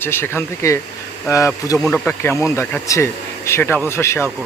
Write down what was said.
সেখান থেকে পুজো মণ্ডপটা কেমন দেখাচ্ছে সেটা আপনাদের সাথে শেয়ার করব।